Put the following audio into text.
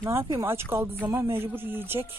Ne yapayım, aç kaldığı zaman mecbur yiyecek.